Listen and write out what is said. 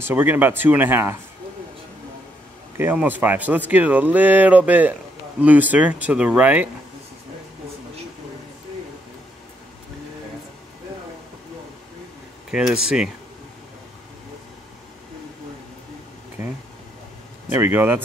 So we're getting about 2.5. Okay, almost 5. So let's get it a little bit looser to the right. Okay, let's see. Okay, there we go. That's